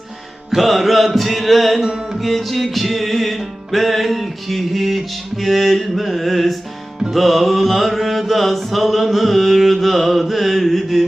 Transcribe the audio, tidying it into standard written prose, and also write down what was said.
Kara tren gecikir, belki hiç gelmez. Dağlarda salınır da derdim.